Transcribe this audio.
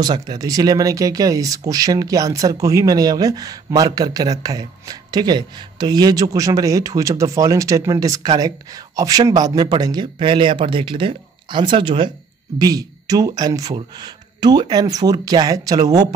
सकता है। तो इसीलिए मैंने क्या किया, इस क्वेश्चन के आंसर को ही मैंने यहाँ पे मार्क करके रखा है, ठीक है। तो ये जो question number 8, which of the following statement is correct, option बाद में पढ़ेंगे, पहले यहाँ पर देख लेते हैं। आंसर जो है B, 2 and 4। 2 and 4 क्या है, चलो वो।